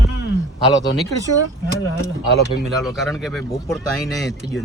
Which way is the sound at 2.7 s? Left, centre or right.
Centre.